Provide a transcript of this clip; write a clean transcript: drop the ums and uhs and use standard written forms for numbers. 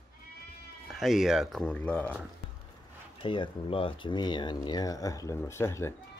حياكم الله، حياكم الله جميعا، يا أهلا وسهلا.